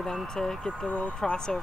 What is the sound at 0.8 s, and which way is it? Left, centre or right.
Speech, left.